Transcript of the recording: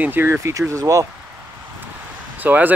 Interior features as well. So as I